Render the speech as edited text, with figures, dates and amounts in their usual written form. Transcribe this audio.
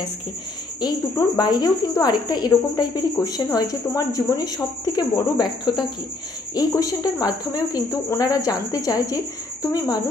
কী। এই দুটোর বাইরেও কিন্তু আরেকটা এরকম টাইপেরই কোশ্চেন হয় যে তোমার জীবনের সবথেকে বড় ব্যর্থতা কী। এই কোশ্চেনটার মাধ্যমেও কিন্তু ওনারা জানতে চায় যে তুমি মানুষ।